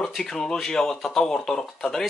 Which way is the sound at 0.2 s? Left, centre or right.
Centre.